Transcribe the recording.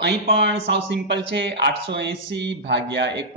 અહીં પણ સાવ સિમ્પલ છે, 880 ભાગ્યા 1.